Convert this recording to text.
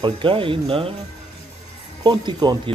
Pagkain na konti-konti.